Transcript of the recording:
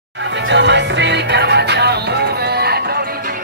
Because my city got my job moving. I know these.